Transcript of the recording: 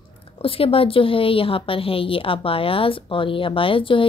उसके बाद जो है यहाँ पर है ये अबायाज़, और ये अबायाज़ जो है।